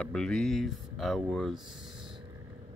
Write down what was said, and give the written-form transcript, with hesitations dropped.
I believe I was.